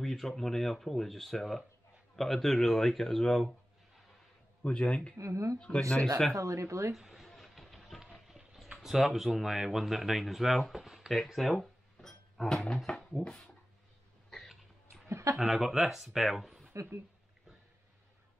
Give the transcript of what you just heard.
Wee drop money, I'll probably just sell it. But I do really like it as well. What do you think? Mm-hmm. It's quite nice, eh? That colour of blue. So that was only 199 as well, XL. And oh, and I got this bell.